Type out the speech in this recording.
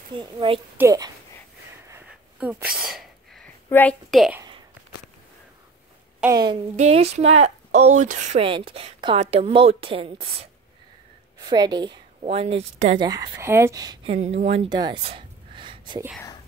Right there. Oops. Right there. And there's my old friend called the Moltons. Freddy. One doesn't have head and one does. So yeah.